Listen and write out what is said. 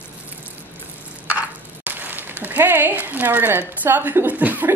Okay, now we're gonna top it with the